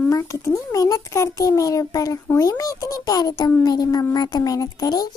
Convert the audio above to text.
मम्मा कितनी मेहनत करती है मेरे ऊपर। हुई मैं इतनी प्यारी तो मेरी मम्मा तो मेहनत करेगी।